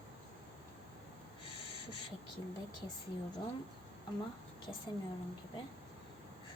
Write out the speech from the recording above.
Şu şekilde kesiyorum ama kesemiyorum gibi.